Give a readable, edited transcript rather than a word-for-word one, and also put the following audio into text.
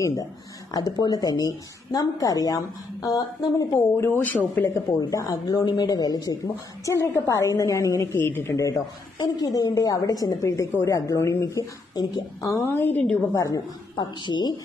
ഉണ്ട്. അതുപോലെ തന്നെ നമുക്കറിയാം, നമ്മളിപ്പോൾ ഓരോ ഷോപ്പിലൊക്കെ പോയിട്ട് അഗ്ലോണിമയുടെ വില ചോദിക്കുമ്പോൾ ചിലരൊക്കെ പറയുന്നത് ഞാനിങ്ങനെ കേട്ടിട്ടുണ്ട് കേട്ടോ. എനിക്കിതേണ്ട അവിടെ ചെന്നപ്പോഴത്തേക്ക് ഒരു അഗ്ലോണിമയ്ക്ക് എനിക്ക് 1000 രൂപ പറഞ്ഞു. പക്ഷേ